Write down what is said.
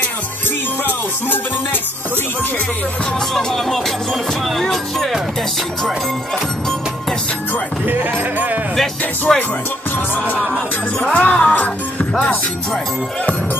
T-Rose, moving the next DK. So hard, motherfuckers wanna find wheelchair. That shit crack. That shit crack. Yeah. That shit great. That shit crack.